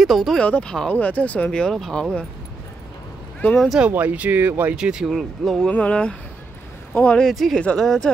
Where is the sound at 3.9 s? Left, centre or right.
Right.